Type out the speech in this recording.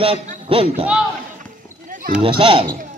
Konta. Yasar.